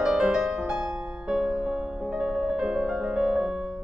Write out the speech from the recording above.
(no speech)